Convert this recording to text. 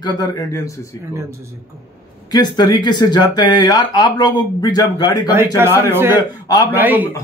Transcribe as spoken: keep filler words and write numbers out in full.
कदर इंडियन से सीखो, इंडियन से सीखो। किस तरीके से जाते हैं यार। आप लोग भी जब गाड़ी कभी चला रहे होंगे, आप लोग।